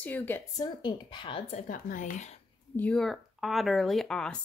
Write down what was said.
To get some ink pads, I've got my You're Otterly Awesome.